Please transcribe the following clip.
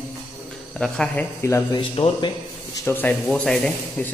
रखा है फिलहाल तो स्टोर पे, स्टोर साइड वो साइड है।